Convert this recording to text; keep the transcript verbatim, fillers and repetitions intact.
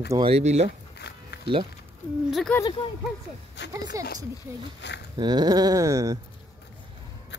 तुम्हारी भी लो लो। रुको रुको, इधर से इधर से अच्छी दिखेगी। हाँ।